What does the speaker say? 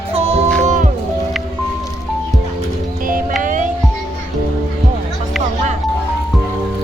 ทอง เอไหม โอ้ฟักทองมาก